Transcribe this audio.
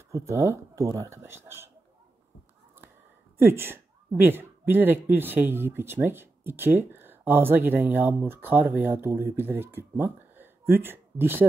Bu da doğru arkadaşlar. 3. 1. Bilerek bir şey yiyip içmek. 2. Ağza giren yağmur, kar veya doluyu bilerek yutmak. 3. Dişler